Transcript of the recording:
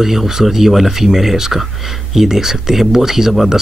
ही खूबसूरत ये वाला फीमेल है इसका, ये देख सकते हैं, बहुत ही ज़बरदस्त।